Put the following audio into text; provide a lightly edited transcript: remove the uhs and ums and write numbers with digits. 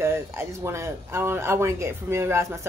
Because I just want to, I want to get familiarize myself.